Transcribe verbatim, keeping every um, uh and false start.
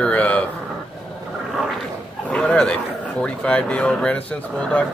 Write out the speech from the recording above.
Of, what are they, forty-five day old Renaissance Bulldog?